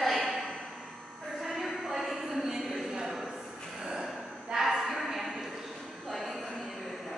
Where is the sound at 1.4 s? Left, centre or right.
Centre.